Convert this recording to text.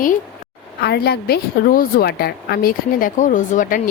আর লাগবে rose water. আমি এখানে দেখো রোজ ওয়াটার।